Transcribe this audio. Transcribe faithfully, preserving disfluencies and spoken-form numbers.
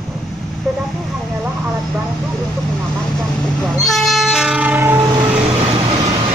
Tetapi hanyalah alat bantu untuk mengamankan perjalanan.